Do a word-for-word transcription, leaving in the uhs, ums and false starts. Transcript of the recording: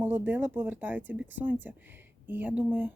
Молодила повертаються в бік сонця. І я думаю,